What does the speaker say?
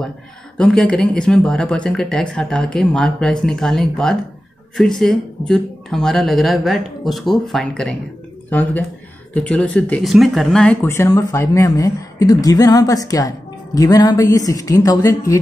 तो हम क्या करेंगे, इसमें 12% का टैक्स हटा के मार्क प्राइस निकालने के बाद फिर से जो हमारा लग रहा है वैट उसको फाइंड करेंगे। समझ गए? तो चलो इसे देख, इसमें करना है क्वेश्चन नंबर 5 में हमें कि तो गिवन हमारे पास क्या है, गिवन हमारे पास ये 16,800।